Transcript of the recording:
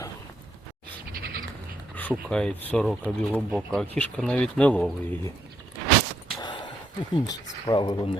Шукають сорока білобока, а кішка навіть не ловить її. Інші справи вони.